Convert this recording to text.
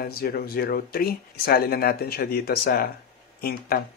003. Isali na natin siya dito sa ink tank.